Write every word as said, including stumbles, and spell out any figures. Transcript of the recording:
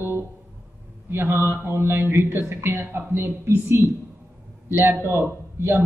यहाँ online read कर सकते हैं अपने पीसी, लैपटॉप या।